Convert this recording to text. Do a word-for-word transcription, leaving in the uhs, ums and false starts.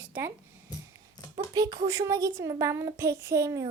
Bu pek hoşuma gitmiyor. Ben bunu pek sevmiyorum.